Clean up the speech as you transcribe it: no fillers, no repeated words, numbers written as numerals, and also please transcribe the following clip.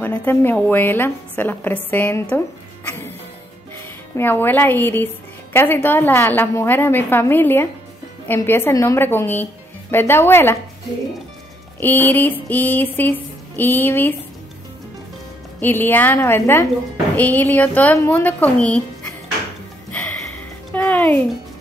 Bueno, esta es mi abuela, se las presento. Mi abuela Iris. Casi todas las mujeres de mi familia empieza el nombre con I. ¿Verdad, abuela? Sí. Iris, Isis, Ibis, Iliana, ¿verdad? Ilio, todo el mundo es con I. Ay.